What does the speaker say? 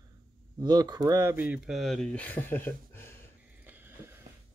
The Krabby Patty.